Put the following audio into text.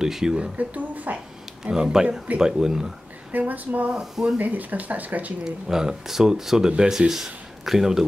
To heal lah. The two fight. And then Bite wound lah. Then one small wound, then he start scratching already. So the best is clean up the